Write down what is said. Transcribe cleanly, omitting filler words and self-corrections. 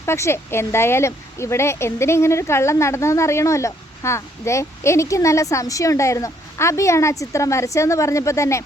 പക്ഷേ എന്തായാലും ഇവിടെ എന്തിനാ ഇങ്ങനെ ഒരു കള്ളം നടന്നതെന്ന് അറിയണമല്ലോ. ആ ദേ എനിക്ക് നല്ല സംശയം ഉണ്ടായിരുന്നു. അബിയാണ് ആ ചിത്രം വരച്ചതെന്ന് പറഞ്ഞപ്പോൾ തന്നെ.